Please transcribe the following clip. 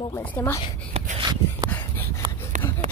Mens det er mig.